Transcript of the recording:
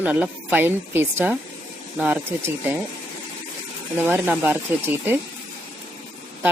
நல்லா ஃபைன் பேஸ்ட்டாக நான் அரைச்சி வச்சுக்கிட்டேன். இந்த மாதிரி நம்ம அரைச்சி வச்சுக்கிட்டு.